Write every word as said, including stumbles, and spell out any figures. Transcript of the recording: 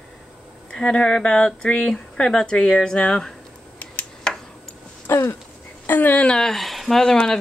I've had her about three, probably about three years now. Um, and then uh, my other one I've